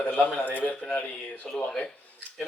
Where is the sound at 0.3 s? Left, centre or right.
Left.